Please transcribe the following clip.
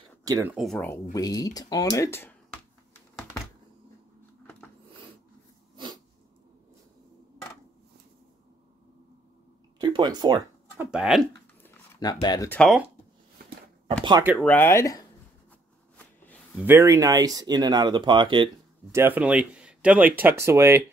Get an overall weight on it. 3.4. Not bad. Not bad at all. Our Pocketryde. Very nice in and out of the pocket. Definitely, definitely tucks away.